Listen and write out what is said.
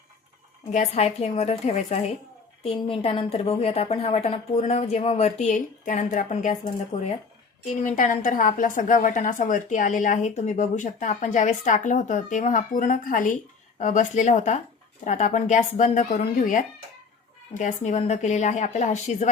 Gas हाय फ्लेमवरच ठेवायचा आहे. 3 मिनिटानंतर बघूयात आपण हा वाटाणा पूर्ण जेव्हा वरती येईल त्यानंतर आपण गॅस बंद करूयात. 3 मिनिटानंतर हा आपला सगळा वाटाणा असा वरती आलेला आहे. तुम्ही बघू शकता, आपण ज्यावेळेस टाकलं होतं तेव्हा हा पूर्ण खाली बसलेला होता. तर आता आपण गॅस बंद करून घेऊयात. गॅस मी बंद केलेला आहे. आपल्याला हा शिजवायचा.